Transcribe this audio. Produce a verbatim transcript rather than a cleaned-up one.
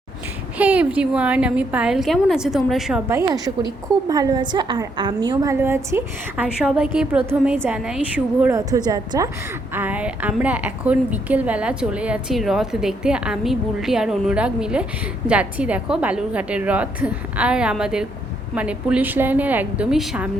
হে everyone, আমি পায়েল। কেমন আছো তোমরা সবাই? আশা করি খুব ভালো আছো, আর আমিও ভালো আছি। আর সবাইকে প্রথমে জানাই শুভ রথযাত্রা। আর আমরা এখন বিকেলবেলা চলে যাচ্ছি রথ দেখতে। আমি, বুলটি আর অনুরাগ মিলে যাচ্ছি। দেখো বালুরঘাটের রথ, আর আমাদের মানে পুলিশ লাইনের একদমই সামনে।